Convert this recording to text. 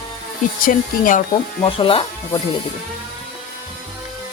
Kitchen king অল্প মশলা অল্প ঢেলে দেবো।